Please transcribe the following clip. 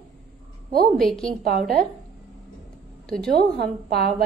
वो baking powder. तो जो हम पाव।